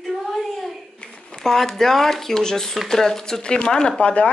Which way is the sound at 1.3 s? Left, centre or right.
Centre.